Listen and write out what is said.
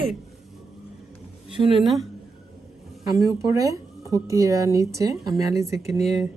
শুনে না, আমি উপরে, খুকিরা নিচে। আমি আলিজেকে নিয়ে।